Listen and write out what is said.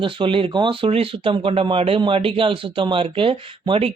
சொல்லியிருக்கோம். சுழி சுத்தம் கொண்ட மாடு, மடிக்கால் சுத்தமாக இருக்குது. மடி.